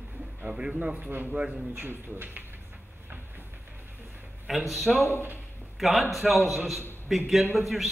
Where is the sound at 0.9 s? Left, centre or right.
Right.